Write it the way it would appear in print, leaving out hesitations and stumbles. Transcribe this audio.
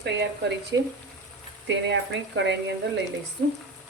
તૈયાર કરી છે તેને આપણે કઢાઈની અંદર લઈ લઈશું.